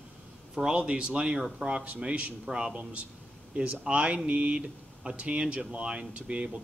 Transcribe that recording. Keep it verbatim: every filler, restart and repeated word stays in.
For all these linear approximation problems is I need a tangent line to be able